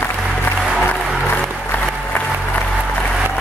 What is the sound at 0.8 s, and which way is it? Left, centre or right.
Music, left.